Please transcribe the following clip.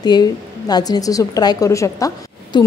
ते नाचणीचं soup try करू शकता.